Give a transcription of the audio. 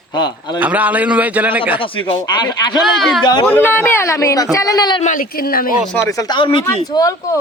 হ্যাঁ। আমরা আলাইন ভাই চ্যানেলে। আসলে কিন্তু ওর নামই আলামিন, চ্যানেলের মালিকের নামে। ও সরি, সরি, আমার মিঠি। ঝোল।